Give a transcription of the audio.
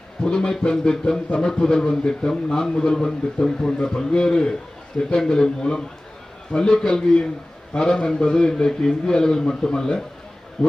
புதுமை பெண் திட்டம், தமிழ் புதல்வன் திட்டம், நான் முதல்வன் திட்டம் போன்ற பல்வேறு திட்டங்களின் மூலம் பள்ளிக் கல்வியின் தரம் என்பது இன்றைக்கு இந்திய அளவில் மட்டுமல்ல,